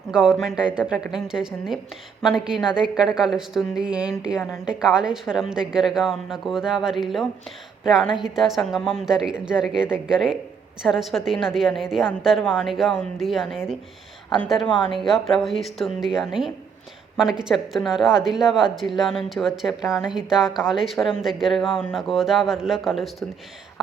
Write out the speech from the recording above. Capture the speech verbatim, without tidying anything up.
Government అయితే ప్రకటించేసింది. మనకి ఈ నది ఎక్కడ కలుస్తుంది ఏంటి అని అంటే కాళేశ్వరం దగ్గరగా ఉన్న గోదావరిలో ప్రాణహిత సంగమం జరి జరిగే దగ్గరే సరస్వతి నది అనేది అంతర్వాణిగా ఉంది అనేది అంతర్వాణిగా ప్రవహిస్తుంది అని మనకి చెప్తున్నారు. ఆదిలాబాద్ జిల్లా నుంచి వచ్చే ప్రాణహిత కాళేశ్వరం దగ్గరగా ఉన్న గోదావరిలో కలుస్తుంది.